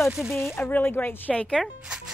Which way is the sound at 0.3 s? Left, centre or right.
Centre.